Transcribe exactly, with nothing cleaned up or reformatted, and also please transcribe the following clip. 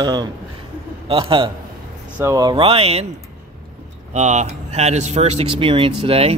Um, uh, so uh, Ryan uh, had his first experience today.